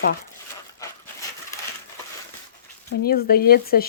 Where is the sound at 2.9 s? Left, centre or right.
Left.